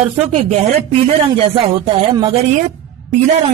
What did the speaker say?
सरसों के गहरे पीले रंग जैसा होता है, मगर ये पीला रंग।